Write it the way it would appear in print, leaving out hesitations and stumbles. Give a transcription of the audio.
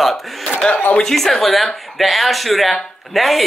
Amúgy hiszed vagy nem, de elsőre nehéz.